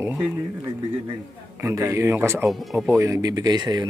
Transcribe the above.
Sino yung nagbigay ng Hindi, yun yung opo, yung nagbibigay sa'yo.